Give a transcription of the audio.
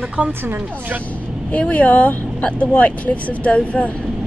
The continent. Here we are at the White Cliffs of Dover.